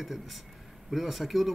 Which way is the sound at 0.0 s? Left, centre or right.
Centre.